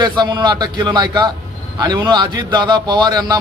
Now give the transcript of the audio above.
म्हणून अटक केलं नाही का? आणि म्हणून अजितदादा पवार यांना.